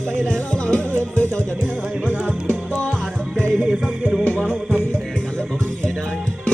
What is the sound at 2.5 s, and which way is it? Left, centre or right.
Music, left.